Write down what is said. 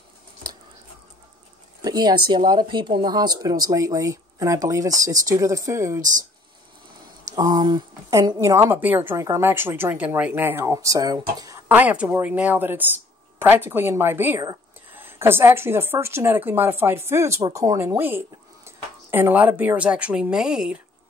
But yeah, I see a lot of people in the hospitals lately, and I believe it's due to the foods. And, you know, I'm a beer drinker. I'm actually drinking right now, so I have to worry now that it's practically in my beer. Because actually the first genetically modified foods were corn and wheat. And a lot of beer is actually made.